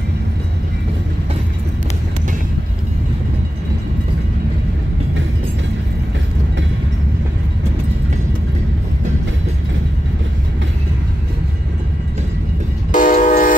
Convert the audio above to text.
(no speech)